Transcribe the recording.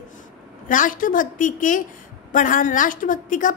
राष्ट्रभक्ति का।